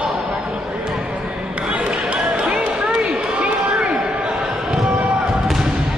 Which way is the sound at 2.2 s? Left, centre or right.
Centre.